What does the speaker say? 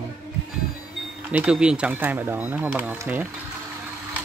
នេះគឺវាអញ្ចឹងតែម្ដងណាបងប្អូនគ្នា។